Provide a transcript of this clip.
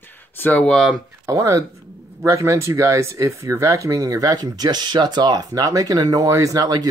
So I want to recommend to you guys, if you're vacuuming and your vacuum just shuts off, not making a noise, not like you